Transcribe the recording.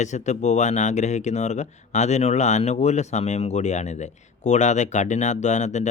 വിദേശത്ത് പോവാൻ ആഗ്രഹിക്കുന്നവർക്ക് അതിനുള്ള അനുകൂല സമയം കൂടിയാണിത്. കൂടാതെ കഠിനാധ്വാനത്തിന്റെ